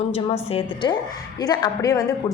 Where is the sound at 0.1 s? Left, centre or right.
Left.